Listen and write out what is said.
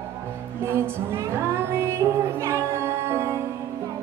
你从哪里来？